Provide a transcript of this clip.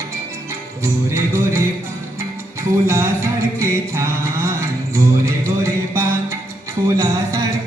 गोरे गोरे फुलासारखे छान, गोरे गोरे पान फुलासारखे.